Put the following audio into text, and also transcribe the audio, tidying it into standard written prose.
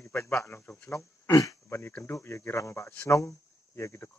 Ki paidbah nongshong shnong ban ïakynduh ïa ki rangbah shnong, ïa ki dkhot.